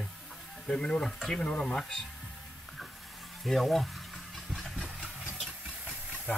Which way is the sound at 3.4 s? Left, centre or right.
Centre.